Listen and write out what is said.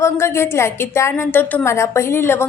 लवंग घेतल्या की त्यानंतर तुम्हाला पहिली लवंग.